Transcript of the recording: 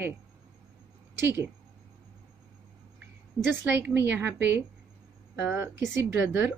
है, ठीक है। जस्ट लाइक मैं यहाँ पे किसी ब्रदर।